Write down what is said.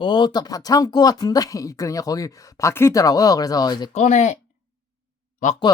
딱 창고 같은데 있거든요. 거기 박혀 있더라고요. 그래서 이제 꺼내 왔고요.